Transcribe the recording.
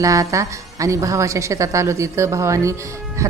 आता आणि भावाच्या शेतात आलो, तिथं भावानी.